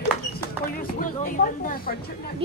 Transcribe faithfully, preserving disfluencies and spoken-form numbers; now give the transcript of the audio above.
For your school, oh, you want that?